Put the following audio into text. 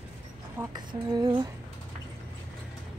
Walk through.